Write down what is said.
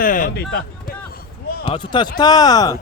가운데 있다. 아, 좋다 좋다.